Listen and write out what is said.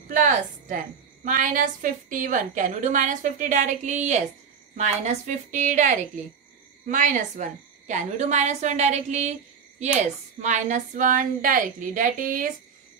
Plus 10. Minus 51. Can we do minus 50 directly? Yes. Minus 50 directly. Minus 1. Can we do minus 1 directly? Yes. Minus 1 directly. That is